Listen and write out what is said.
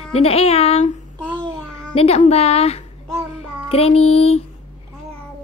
Dadah Eyang. Dadah Mbah. Granny.